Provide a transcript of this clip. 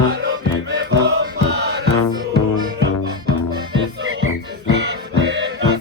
Robimy wōm marasu.